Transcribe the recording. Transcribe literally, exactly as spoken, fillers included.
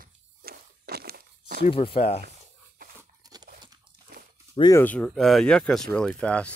Super fast. Rio's, uh, Yucca's really fast.